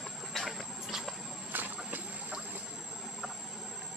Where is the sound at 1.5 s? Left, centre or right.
Right.